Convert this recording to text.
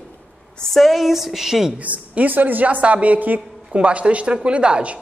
6x. Isso eles já sabem aqui com bastante tranquilidade.